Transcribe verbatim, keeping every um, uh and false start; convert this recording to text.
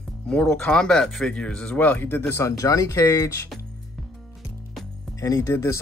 Mortal Kombat figures as well. He did this on Johnny Cage, and he did this